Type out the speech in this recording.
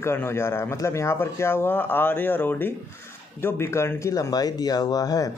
विकर्ण हो जा रहा है। मतलब यहाँ पर क्या हुआ, RA और OD जो विकर्ण की लंबाई दिया हुआ है।